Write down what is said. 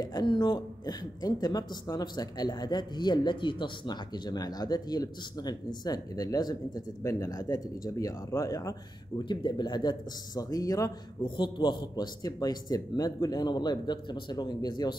لأنه انت ما بتصنع نفسك، العادات هي التي تصنعك يا جماعة، العادات هي اللي بتصنع الإنسان. إذا لازم انت تتبنى العادات الإيجابية الرائعة وتبدا بالعادات الصغيرة وخطوه خطوة، step by step. ما تقول أنا والله بدي أتقن مثلا لغة إنجليزية.